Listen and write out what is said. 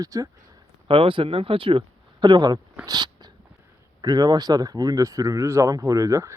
Hayvan senden kaçıyor. Hadi bakalım. Güne başladık. Bugün de sürümüzü Zalim koruyacak.